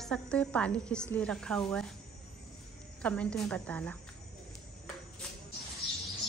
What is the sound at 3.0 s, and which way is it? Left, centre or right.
Speech, centre.